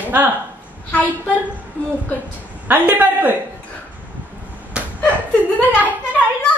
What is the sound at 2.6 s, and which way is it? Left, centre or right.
Speech, right.